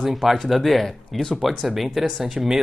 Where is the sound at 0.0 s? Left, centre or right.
Centre.